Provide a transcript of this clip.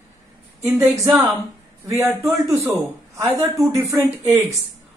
In the exam, we are told to show either two different eggs.